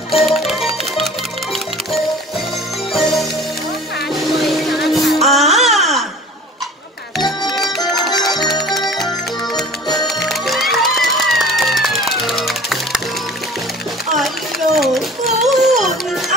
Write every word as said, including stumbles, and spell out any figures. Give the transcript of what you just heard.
啊！哎呦，